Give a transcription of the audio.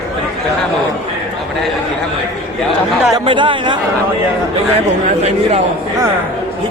เป็น50,000เอามาได้เป็น50,000เดี๋ยว จำไม่ได้ จำไม่ได้นะ เป็นไงผลงานไฟต์นี้เรา อ่า